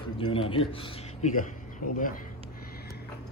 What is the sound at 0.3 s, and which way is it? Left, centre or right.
Speech, left.